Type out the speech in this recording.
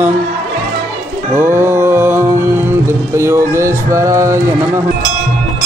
ॐ दिव्ययोगेश्वराय नमः।